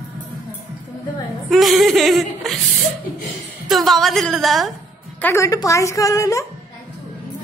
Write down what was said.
তো বাবা দিল না, কাকু একটু পায়েস খাওয়ালো না।